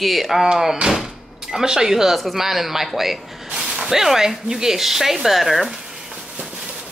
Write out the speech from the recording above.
Get, I'm gonna show you hers because mine in the microwave. But anyway, you get shea butter.